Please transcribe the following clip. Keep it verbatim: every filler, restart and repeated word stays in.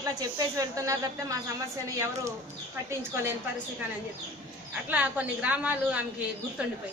అట్లా చెప్పేసి వెళ్తున్నారు తప్పితే మా సమస్యని ఎవరు పట్టించుకోలేని పరిస్థితి అని చెప్పి అట్లా కొన్ని గ్రామాలు ఆమెకి గుర్తుండిపోయి.